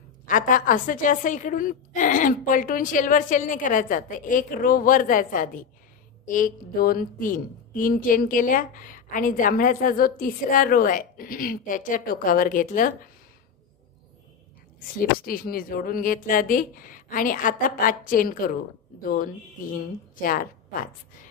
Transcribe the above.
आता असंच्या असं इकडून पलटून शेलवर शेल नाही करायचा, तर एक रो वर जायचा आधी. 1 2 3, 3 चेन केल्या आणि जांभळ्याचा जो तिसरा रो आहे त्याच्या टोकावर घेतलं, स्लिप स्टिचनी जोडून घेतलं आधी. आणि आता 5 चेन करू, 2 3 4 5.